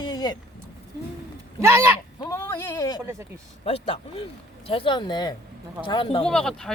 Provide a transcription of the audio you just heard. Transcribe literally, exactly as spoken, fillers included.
예, 예. 야야! 어머머머, 예, 예. 벌레 새끼. 맛있다. 잘 싸왔네. 잘한다. 고구마가 달.